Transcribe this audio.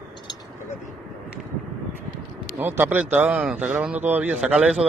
No, está grabando todavía. Sácale eso.